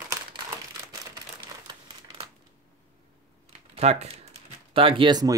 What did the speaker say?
Tak, tak jest, moi